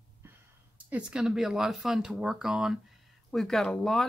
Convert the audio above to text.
It's going to be a lot of fun to work on. We've got a lot